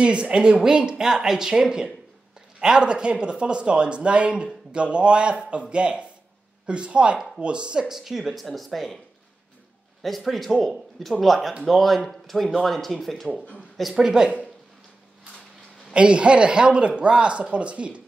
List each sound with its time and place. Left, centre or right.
0.0 s speech: centre
7.9 s speech: centre
10.0 s speech: centre
13.9 s speech: centre
15.9 s speech: right